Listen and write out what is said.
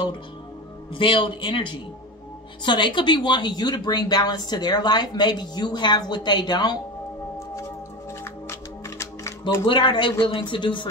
Veiled energy. So they could be wanting you to bring balance to their life. Maybe you have what they don't. But what are they willing to do for